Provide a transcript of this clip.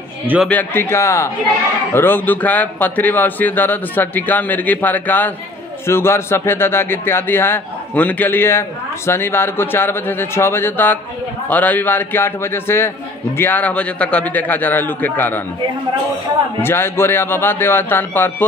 जो व्यक्ति का रोग दुख है, पथरी, बवासीर, दर्द, सटिका, मिर्गी, फरका, शुगर, सफेद दाग इत्यादि है, उनके लिए शनिवार को 4 बजे से 6 बजे तक और रविवार के 8 बजे से 11 बजे तक अभी देखा जा रहा है लू के कारण। जय गोरिया बाबा देवस्थान पर।